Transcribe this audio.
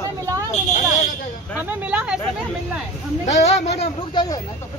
मिला है, हमें मिला है, हमें मिला है, समय मिलना है। नहीं मैडम रुक जाइए, नहीं तो।